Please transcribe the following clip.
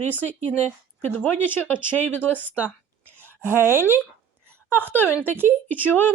Кріслі і не підводячи очей від листа. Геній? А хто він такий і чого?